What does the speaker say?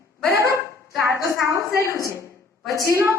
બરાબર? તો આ તો સાવ સહેલું છે. પછીનો.